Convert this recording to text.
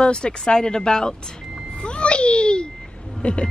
Most excited about? Wee!